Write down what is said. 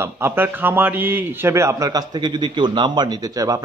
আপনার খামারি হিসেবে আপনার কাছ থেকে যদি কেউ নাম্বার নিতে চায় বা।